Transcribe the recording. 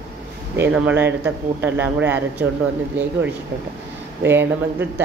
നമ്മളെടുത്ത കൂട്ടെല്ലാം കൂടി അരച്ചുകൊണ്ട് വന്ന് ഇതിലേക്ക് ഒഴിച്ചിട്ടുണ്ട്. വേണമെങ്കിൽ.